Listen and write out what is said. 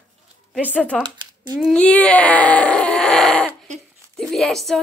Wiesz co to? Nie! Ty wiesz co?